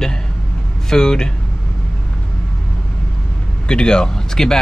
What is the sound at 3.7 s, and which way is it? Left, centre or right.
Speech, left.